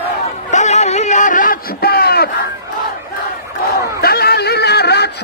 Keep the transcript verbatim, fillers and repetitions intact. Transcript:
দালালিনা রাজপথ, দালালিনা রাজ।